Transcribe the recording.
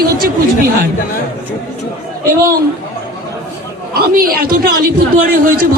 হচ্ছে কুচবিহার। এবং আমি এতটা আলিপুরদুয়ারে হয়েছে।